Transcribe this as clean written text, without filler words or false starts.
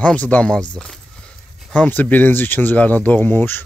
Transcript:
Hamısı damazlıq. Hamısı birinci, ikinci qarına doğmuş.